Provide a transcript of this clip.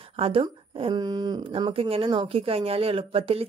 അതും നമുക്കിങ്ങനെ നോക്കിക്കഴിഞ്ഞാൽ എളുപ്പത്തിൽ.